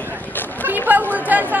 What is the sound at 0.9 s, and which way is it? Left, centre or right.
Chatter, right.